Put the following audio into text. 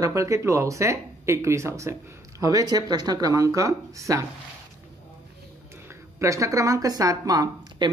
ક્ષેત્રફળ કેટલું આવશે? 21 આવશે. હવે છે પ્રશ્ન ક્રમાંક 7. પ્રશ્ન ક્રમાંક 7માં.